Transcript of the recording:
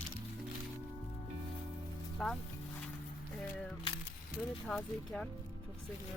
Ben böyle tazeyken çok seviyorum.